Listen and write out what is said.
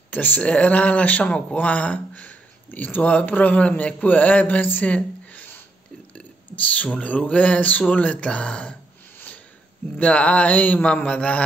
Stasera lasciamo qua i tuoi problemi e quei pensieri sulle rughe e sull'età. Dai mamma dai.